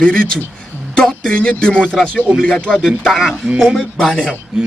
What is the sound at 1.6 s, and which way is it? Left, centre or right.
Speech, left.